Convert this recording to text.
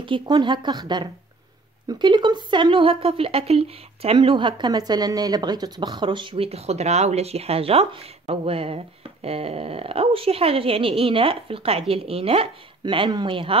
كيكون هكا خضر. يمكن لكم تستعملوه هكا في الأكل، تعملوه هكا مثلا الا بغيتو تبخروا شوية الخضرة ولا شي حاجة، أو شي حاجة، يعني اناء في القاع ديال الإناء مع الميها.